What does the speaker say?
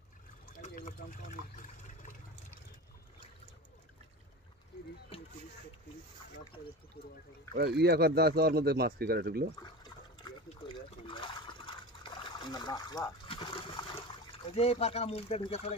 ইয়া কর দাস, ওর মধ্যে মাছ কি করে ঢুকলো? ওই যে পারকানা মুখটা ঢুকে চলে।